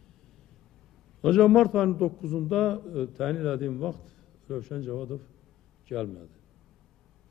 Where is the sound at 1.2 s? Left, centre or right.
Centre.